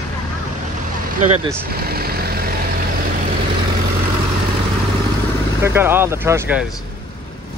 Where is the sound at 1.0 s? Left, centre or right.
Right.